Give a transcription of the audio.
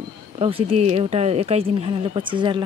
औषधि एउटा 21 दिन खानाले 25,000।